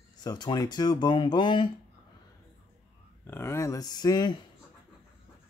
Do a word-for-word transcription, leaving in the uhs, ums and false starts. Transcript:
So twenty-two, boom, boom. All right, let's see.